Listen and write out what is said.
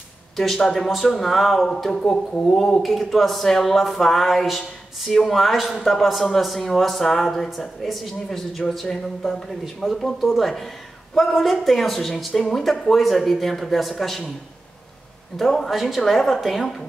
Teu estado emocional, teu cocô, o que que tua célula faz, se um astro está passando assim ou assado, etc. Esses níveis de Jyotish ainda não estão previstos, mas o ponto todo é, o bagulho é tenso, gente, tem muita coisa ali dentro dessa caixinha. Então, a gente leva tempo.